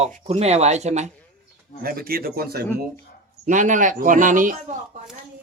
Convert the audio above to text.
คุณแม่ไว้ใช่ไหม ในเมื่อกี้ตะโกนใส่หู นั่นแหละก่อนหน้านี้ เคยบอกก่อนหน้านี้